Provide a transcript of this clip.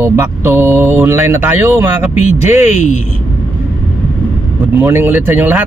Back to online na tayo mga ka-PJ. Good morning ulit sa inyong lahat.